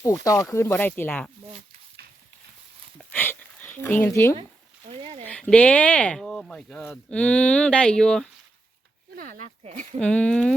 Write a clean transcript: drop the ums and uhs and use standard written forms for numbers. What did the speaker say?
ปลูกต่อคืนบ่ได้ติละ Ingenting? เด้ Oh my God. อืมได้อยู่ น่ารักแท้ อืม.